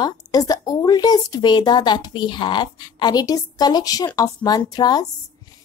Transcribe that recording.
Is the oldest Veda that we have, and it is collection of mantras.